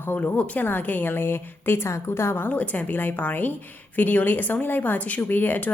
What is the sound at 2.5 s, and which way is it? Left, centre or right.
A woman's voice, left.